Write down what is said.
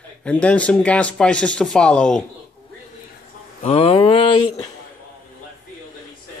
And then some gas prices to follow. All right.